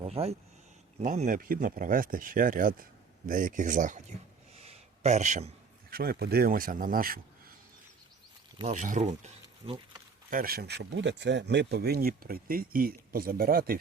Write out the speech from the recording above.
Врожай, нам необхідно провести ще ряд деяких заходів. Першим, якщо ми подивимося на наш ґрунт, ну, першим, що буде, це ми повинні пройти і позабирати.